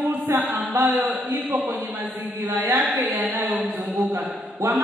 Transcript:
Fursa ambayo ipo kwenye mazingira yake yanayomzunguka.